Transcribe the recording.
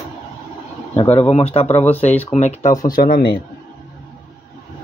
Agora eu vou mostrar para vocês como é que tá o funcionamento.